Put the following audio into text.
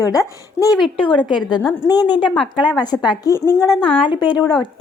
നീ വിട്ടുകൊടുക്കരുതെന്നും നീ നിന്റെ മക്കളെ വശത്താക്കി നിങ്ങൾ 4 പേരൂടെ ഒറ്റ